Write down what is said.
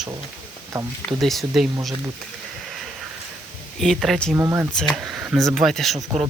Що там туди-сюди може бути. І третій момент — це не забувайте, що в коробці.